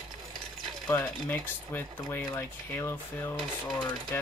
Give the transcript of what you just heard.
but mixed with the way like Halo feels or